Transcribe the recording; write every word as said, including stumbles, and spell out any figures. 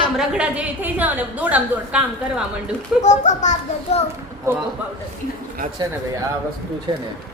આમ રગડા જેવી થઈ જાવ ને દોડામ દોડ કામ કરવા માંડું. કોકો પાવડર જો. Cocoa powder. આ છે ને ભાઈ, આ વસ્તુ છે ને.